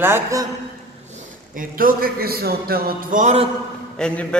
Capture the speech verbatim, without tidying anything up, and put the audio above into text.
Беляка и тук ќе се отелотворят едни.